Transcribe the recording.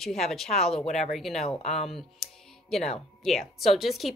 You have a child or whatever, yeah. So just keep